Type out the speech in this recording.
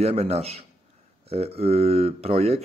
Nasz projekt.